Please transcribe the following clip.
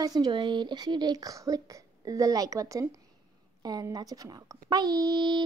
Guys enjoyed. If you did, click the like button. And that's it for now. Bye!